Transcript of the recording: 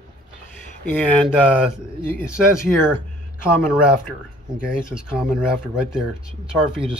And it says here, common rafter. Okay, it says common rafter right there. It's hard for you to